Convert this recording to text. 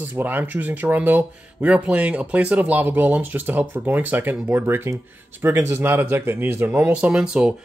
This is what I'm choosing to run, though. We are playing a playset of Lava Golems just to help for going second and board breaking. Sprigguns is not a deck that needs their normal summon, so